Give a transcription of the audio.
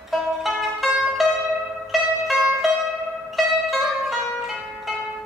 (no speech)